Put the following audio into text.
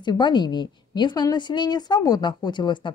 В Боливии местное население свободно охотилось на